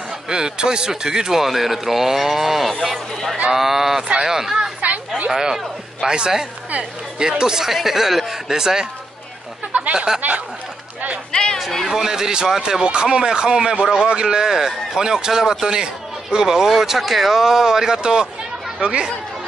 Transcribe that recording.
예, 트와이스를 되게 좋아하네, 얘네들. 아, 다현. 다현. My sign? 얘 또 사인해달래. 내 사인? 지금 일본 애들이 저한테 뭐 カモメカモメ 뭐라고 하길래 번역 찾아봤더니 이거 봐. 오, 착해. ありがとう. 여기?